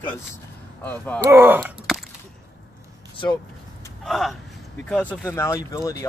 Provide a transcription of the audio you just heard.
Because of the malleability